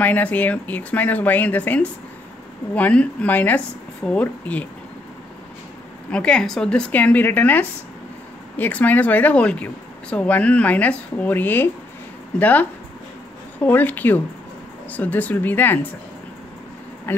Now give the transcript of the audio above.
Minus a, x minus y in the sense 1 minus 4a. Okay, so this can be written as x minus y the whole cube. So 1 minus 4a the whole cube. So this will be the answer. And